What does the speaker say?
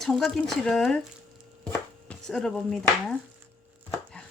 총각김치를 썰어봅니다. 자.